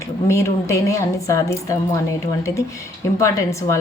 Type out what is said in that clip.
మీరు ఉంటేనే అన్ని సాధిస్తాము అనేటువంటిది ఇంపార్టెన్స్.